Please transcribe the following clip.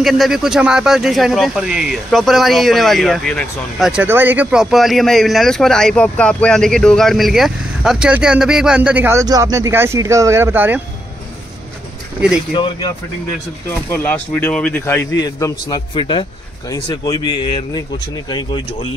के अंदर भी कुछ हमारे पास डिजाइन होते हैं, प्रॉपर यही है, प्रॉपर हमारी यही होने वाली है। अच्छा तो भाई देखिए प्रॉपर वाली हमें मिलने वाली है। उसके बाद आई पॉप का आपको यहाँ देखिए डोर गार्ड मिल गया। अब चलते हैं अंदर भी, एक बार अंदर दिखा दो जो आपने दिखाया सीट का वगैरह बता रहे हो। ये देखिए कवर की आप फिटिंग देख सकते हो, आपको लास्ट वीडियो में भी दिखाई थी, एकदम स्नग फिट है, कहीं से कोई भी एयर नहीं, कुछ नहीं, कहीं कोई झोल।